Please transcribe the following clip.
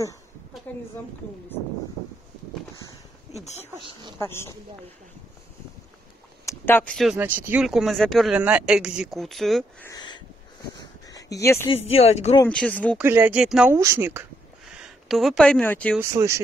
Так они замкнулись. Иди, пошли. Так, все, значит, Юльку мы заперли на экзекуцию. Если сделать громче звук или одеть наушник, то вы поймете и услышите.